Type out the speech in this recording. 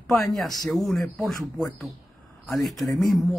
España se une, por supuesto, al extremismo.